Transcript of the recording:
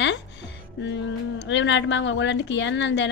ඒ වුණාට මං ඔයගොල්ලන්ට කියන්නම්. දැන්.